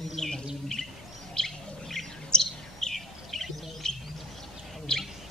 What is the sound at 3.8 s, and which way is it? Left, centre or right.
Bird, centre.